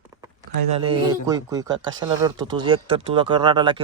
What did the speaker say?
काय झालंय? कोई कोई का कशाला रडतो तुझं? एक तर तुला रडायला की.